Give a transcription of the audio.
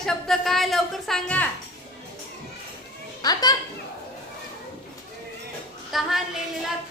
शब्द काय लवकर सांगा. आता तहानलेलेला.